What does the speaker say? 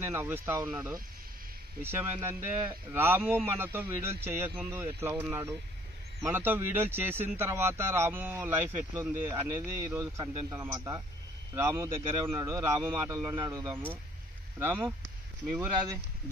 నవ్విస్తూ ఉన్నాడు. విషయం ఏంటంటే రాము మనతో వీడియోలు చేయకముందు ఎట్లా ఉన్నాడు, మనతో వీడియోలు చేసిన తర్వాత రాము లైఫ్ ఎట్లుంది అనేది ఈరోజు కంటెంట్ అనమాట. రాము దగ్గరే ఉన్నాడు, రాము మాటల్లోనే అడుగుదాము. రాము, మీ ఊరు అది?